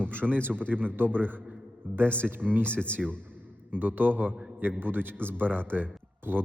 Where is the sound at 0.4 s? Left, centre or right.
Right.